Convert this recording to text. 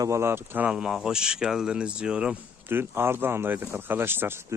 Merhabalar, kanalıma hoş geldiniz diyorum. Dün Ardahan'daydık arkadaşlar. Dün